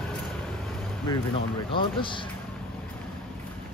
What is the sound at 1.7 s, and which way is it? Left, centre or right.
Speech, centre.